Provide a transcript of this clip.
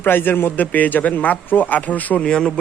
প্রাইসের মধ্যে পেয়ে যাবেন মাত্র 1899।